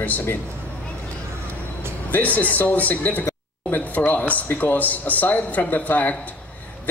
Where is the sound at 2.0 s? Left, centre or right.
Left.